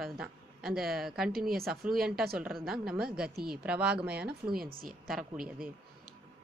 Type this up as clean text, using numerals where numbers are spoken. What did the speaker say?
தான். அந்த கண்டினியூஸாக ஃப்ளூயண்ட்டாக சொல்கிறது தான் நம்ம கதி, பிரவாகமயான ஃப்ளூயன்சியை தரக்கூடியது.